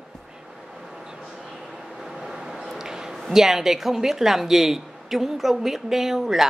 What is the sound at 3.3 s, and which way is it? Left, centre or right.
A woman's voice, centre.